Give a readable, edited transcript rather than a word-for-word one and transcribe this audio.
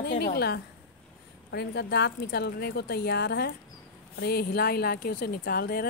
नहीं निकला और इनका दांत निकलने को तैयार है और ये हिला हिला के उसे निकाल दे रहे।